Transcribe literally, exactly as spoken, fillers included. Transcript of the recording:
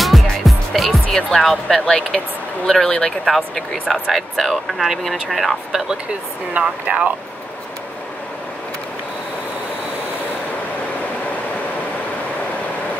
Hey guys, the A C is loud, but like it's literally like a thousand degrees outside, so I'm not even gonna turn it off. But look who's knocked out.